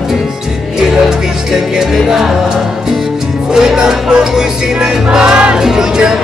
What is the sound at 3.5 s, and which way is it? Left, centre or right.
Music, centre.